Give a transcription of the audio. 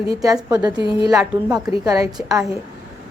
अगदी त्याच पद्धतीने ही लाटून भाकरी करायची आहे.